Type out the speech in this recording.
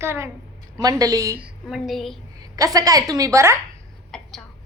करण. मंडळी. मंडळी. कसं काय तुम्ही बरं? अच्छा.